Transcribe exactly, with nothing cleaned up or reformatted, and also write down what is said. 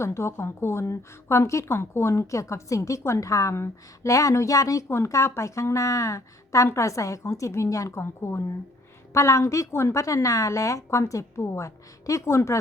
ส่วนตัวของคุณ ความคิดของคุณเกี่ยวกับสิ่งที่ควรทำ และอนุญาตให้คุณก้าวไปข้างหน้า ตามกระแสของจิตวิญญาณของคุณ พลังที่คุณพัฒนาและความเจ็บปวดที่คุณประ